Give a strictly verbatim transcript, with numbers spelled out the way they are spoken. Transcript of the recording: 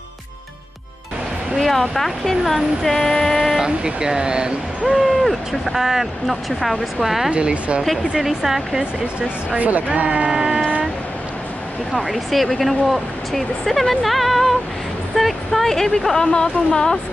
We are back in London. Back again. Woo! Traf um, not Trafalgar Square. Piccadilly Circus. Piccadilly Circus is just over Full of there. Clowns. You can't really see it. We're going to walk to the cinema now. So excited. We got our Marvel mask.